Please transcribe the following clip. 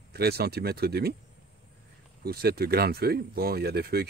13 cm et demi pour cette grande feuille. Bon, il y a des feuilles.